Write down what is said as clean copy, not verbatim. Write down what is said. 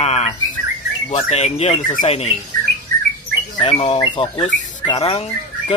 Nah, buat TMJ udah selesai nih. Saya mau fokus sekarang ke